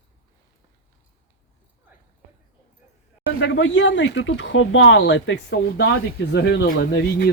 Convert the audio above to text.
Центр воєнний, то тут ховали тих солдат, які загинули на війні.